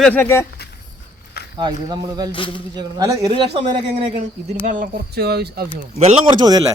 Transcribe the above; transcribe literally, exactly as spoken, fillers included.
ഇറിഗേഷനൊക്കെ? ആ, ഇത് നമ്മൾ വെൽഡ് ചെയ്ത് പിടിപ്പിച്ചേക്കണം. അല്ല, ഇറിഗേഷൻ സംവിധാനമൊക്കെ എങ്ങനെയൊക്കെയാണ്? ഇതിന് വെള്ളം കുറച്ച് ആവശ്യ- ആവശ്യമുള്ളൂ. വെള്ളം കുറച്ച് മതിയല്ലേ?